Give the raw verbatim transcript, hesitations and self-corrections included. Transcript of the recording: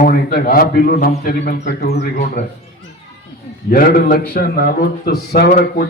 ಇದ್ದಾಗ ಆ ಬಿಲ್ಲು ನಮ್ಮ ತಲೆ ಮೇಲೆ ಕಟ್ಟಿ ಹೋದ್ರಿ ಗೌಡ್ರೆ. ಎರಡು ಲಕ್ಷ ನಲವತ್ತು ಸಾವಿರ ಕೋಟಿ.